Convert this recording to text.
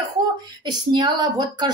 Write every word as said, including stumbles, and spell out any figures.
Сняла вот.